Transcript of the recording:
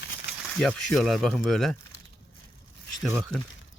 Yapışıyorlar bakın böyle. İşte bakın.